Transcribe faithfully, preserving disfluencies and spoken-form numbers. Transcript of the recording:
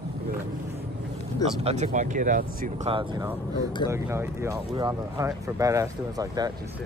Look at that. I, I took my kid out to see the clouds, you know. Okay. Look, you know, you know, we were on the hunt for badass students like that, just.